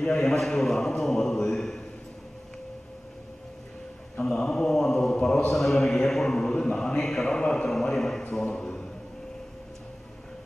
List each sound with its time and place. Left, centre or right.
0.0 s mantra: centre
4.2 s mantra: centre
8.4 s a sound: centre